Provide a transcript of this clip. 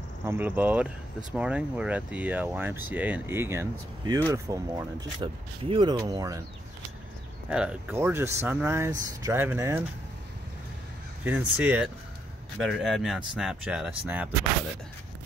Humble abode this morning. We're at the YMCA in Eagan. It's a beautiful morning, just a beautiful morning. Had a gorgeous sunrise driving in. If you didn't see it, you better add me on Snapchat. I snapped about it.